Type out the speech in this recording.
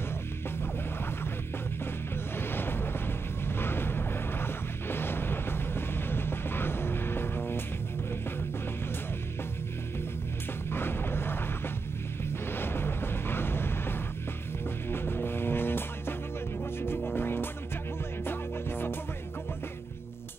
Adrenaline rushing through my brain when I'm tackling down what you're suffering. Come again.